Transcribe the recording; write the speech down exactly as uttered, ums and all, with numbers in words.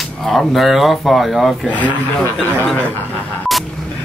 I'm nerd. I'm fine, y'all. Okay, here we go. All right.